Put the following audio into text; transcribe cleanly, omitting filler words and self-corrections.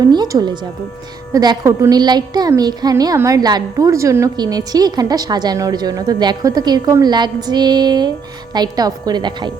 নিয়ে চলে যাব। তো দেখো টুনির লাইটটা আমি এখানে আমার লাড্ডুর জন্য কিনেছি, এখানটা সাজানোর জন্য। তো দেখো তো কীরকম লাগছে, লাইটটা অফ করে দেখাই।